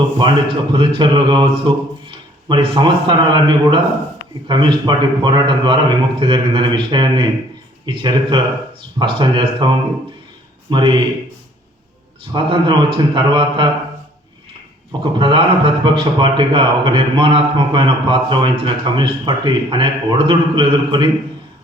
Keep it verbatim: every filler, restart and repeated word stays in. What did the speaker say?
పాండిచ పుదుచ్చేరిలో కావచ్చు, మరి సంస్థానాలన్నీ కూడా ఈ కమ్యూనిస్ట్ పార్టీ పోరాటం ద్వారా విముక్తి జరిగిందనే విషయాన్ని ఈ చరిత్ర స్పష్టం చేస్తూ ఉంది. మరి స్వాతంత్రం వచ్చిన తర్వాత ఒక ప్రధాన ప్రతిపక్ష పార్టీగా ఒక నిర్మాణాత్మకమైన పాత్ర వహించిన కమ్యూనిస్ట్ పార్టీ అనేక ఒడిదుడుకులు ఎదుర్కొని.